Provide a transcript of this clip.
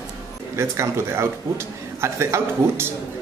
Let's come to the output. At the output,